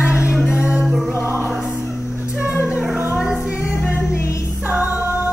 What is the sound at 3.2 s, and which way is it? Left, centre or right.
Music, centre.